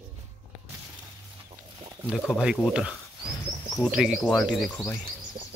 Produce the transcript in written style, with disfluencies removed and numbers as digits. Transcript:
देखो भाई कबूतर, कबूतरी की क्वालिटी देखो भाई।